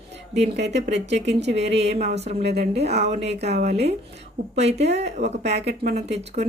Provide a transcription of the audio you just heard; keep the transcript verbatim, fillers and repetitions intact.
దీనికైతే ప్రత్యేకించి వేరే ఏం అవసరం లేదండి, ఆవు నెయ్యి కావాలి. ఉప్పు అయితే ఒక ప్యాకెట్ మనం తెచ్చుకొని.